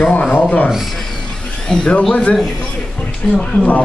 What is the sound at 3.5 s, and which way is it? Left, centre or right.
Speech, left.